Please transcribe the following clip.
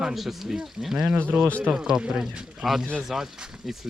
Менше слить, ні? Наверное, з другого ставка прийде. А отвязать и слить.